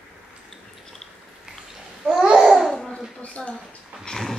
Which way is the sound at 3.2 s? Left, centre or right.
Left.